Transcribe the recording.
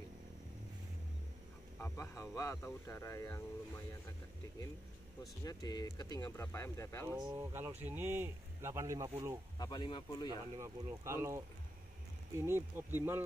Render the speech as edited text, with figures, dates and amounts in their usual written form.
Apa hawa atau udara yang lumayan agak dingin, khususnya di ketinggian berapa mdpl, Mas? Oh, kalau sini 850. 850 ya. 850. Kalau ini optimal.